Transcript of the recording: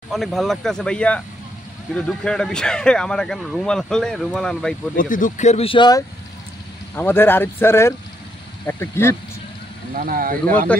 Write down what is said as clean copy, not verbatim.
অনেক ভালো লাগতেছে ভাইয়া, কিন্তু দুঃখের একটা বিষয়, আমার এখন রুমাল আনলে রুমাল আন ভাই পড়ে অতি দুঃখের বিষয়, আমাদের আরিফ স্যারের একটা গিফট। না না, রুমালটা।